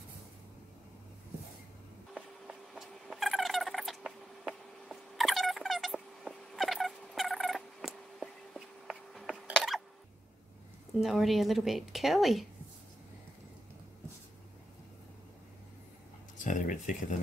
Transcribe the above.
And they're already a little bit curly. So they're a bit thicker than